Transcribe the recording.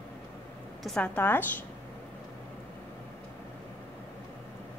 19.